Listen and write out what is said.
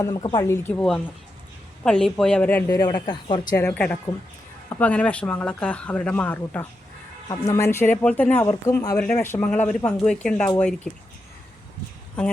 നമുക്ക് പള്ളിയിലേക്ക് പോകാമെന്ന്. പള്ളിയിൽ പോയി അവർ രണ്ടുപേരും അവിടെ കുറച്ച് നേരം കിടക്കും. അപ്പോൾ അങ്ങനെ വിഷമങ്ങളൊക്കെ അവരുടെ മാറും കേട്ടോ. മനുഷ്യരെ പോലെ തന്നെ അവർക്കും അവരുടെ വിഷമങ്ങൾ അവർ പങ്കുവയ്ക്കുന്നുണ്ടാവുമായിരിക്കും. അങ്ങനെ.